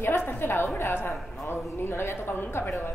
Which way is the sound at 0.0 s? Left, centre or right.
Left.